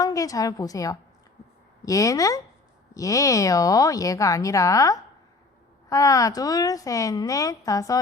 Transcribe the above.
한 개 잘 보세요. 얘는 얘예요. 얘가 아니라 하나, 둘, 셋, 넷, 다섯,